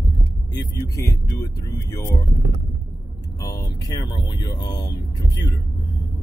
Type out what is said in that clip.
If you can't do it through your camera on your computer.